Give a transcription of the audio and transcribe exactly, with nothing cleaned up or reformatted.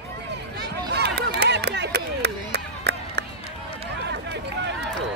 Good work, J P.